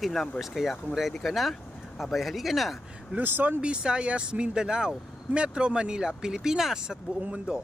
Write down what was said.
Numbers. Kaya kung ready ka na, abay halika na. Luzon, Visayas, Mindanao, Metro Manila, Pilipinas at buong mundo.